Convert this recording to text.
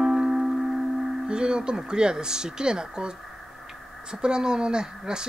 非常に音もクリアですし、綺麗なこうソプラノのねらし